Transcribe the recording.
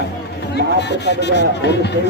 ಮಹಾಪ್ರಸಾದದ ಒಂದು.